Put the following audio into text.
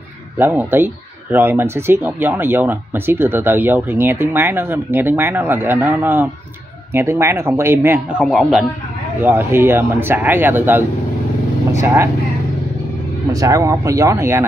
Lớn một tí. Rồi mình sẽ siết ốc gió này vô nè, mình siết từ từ từ vô thì nghe tiếng máy nó là nó nghe tiếng máy nó không có im ha, nó không có ổn định. Rồi thì mình xả ra từ từ, mình xả con ốc gió này ra nè.